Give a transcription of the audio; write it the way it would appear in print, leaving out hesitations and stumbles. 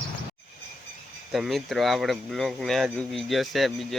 તો મિત્રો, આપણે બ્લોકને આજ ઉગી ગયો છે બીજો.